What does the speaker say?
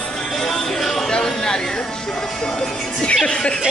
That was Nadia.